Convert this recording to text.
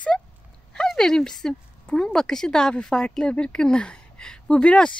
Hay benim kızım. Bunun bakışı daha bir farklı öbür günden. Bu biraz.